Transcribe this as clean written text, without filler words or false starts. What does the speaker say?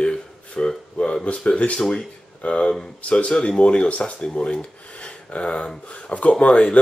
For, well, it must be at least a week. So it's early morning on Saturday morning. I've got my